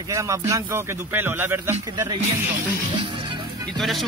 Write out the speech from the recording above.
Queda más blanco que tu pelo, la verdad es que te reviento. Y tú eres un